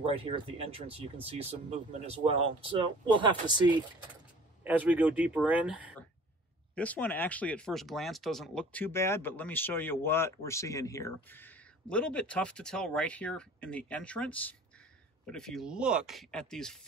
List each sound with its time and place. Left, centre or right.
0.0 s speech: right
4.6 s speech: centre
6.7 s speech: centre